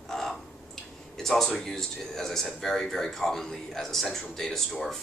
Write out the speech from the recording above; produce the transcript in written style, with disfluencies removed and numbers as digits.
It's also used, as I said, very, very commonly as a central data store.